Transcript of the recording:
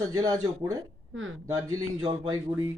জেলা আছে ওপরে, দার্জিলিং, জলপাইগুড়ি,